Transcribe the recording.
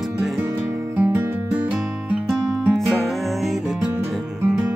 Man, Silent Man.